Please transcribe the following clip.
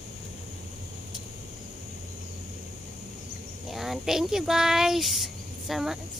Yan. Thank you guys.